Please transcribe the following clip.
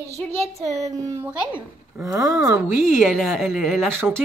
Juliette Moraine. Ah oui, elle a chanté.